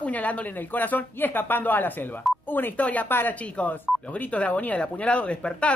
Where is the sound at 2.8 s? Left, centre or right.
Left.